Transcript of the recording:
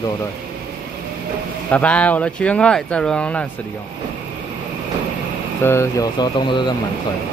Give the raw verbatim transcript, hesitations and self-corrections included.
对。拜拜，我的七千块在路上烂死利用。这有时候动作真的蛮快的。